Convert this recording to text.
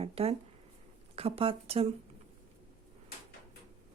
Kapattım.